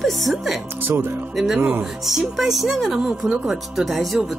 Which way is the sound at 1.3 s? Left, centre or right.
Centre.